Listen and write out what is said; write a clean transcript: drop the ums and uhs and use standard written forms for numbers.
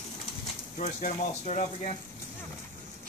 Joyce, get them all stirred up again?